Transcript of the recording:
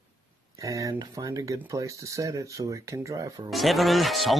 And find a good place to set it so it can dry for a while. Several.